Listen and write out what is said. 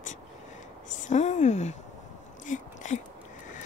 Sånn. Der.